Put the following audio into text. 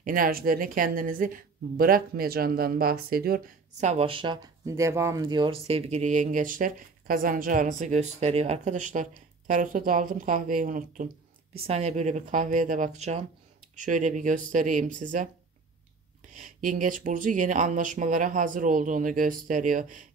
Enerjilerini kendinizi bırakmayacağından bahsediyor. Savaşa devam diyor sevgili yengeçler. Kazanacağınızı gösteriyor. Arkadaşlar, tarota daldım, kahveyi unuttum. Bir saniye, böyle bir kahveye de bakacağım. Şöyle bir göstereyim size. Yengeç burcu yeni anlaşmalara hazır olduğunu gösteriyor.